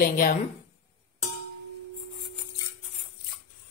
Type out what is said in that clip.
लेंगे हम।